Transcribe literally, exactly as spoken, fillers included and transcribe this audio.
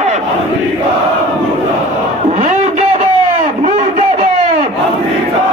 मुर्दाबाद, मुर्दाबाद।